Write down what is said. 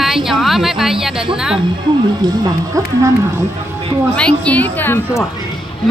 Bay nhỏ, máy bay gia đình đó. Khu nghỉ dưỡng đẳng cấp Nam Hải, Four Mấy chiếc Seasons Resort.